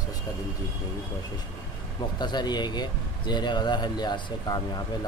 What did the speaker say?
से उसका दिल जीतने की कोशिश की। मुख्तसर ये है कि ज़ेर ग़ज़ल हर लिहाज से कामयाब है।